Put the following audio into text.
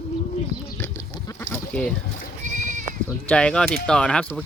โอเค สนใจก็ติดต่อนะครับสุภ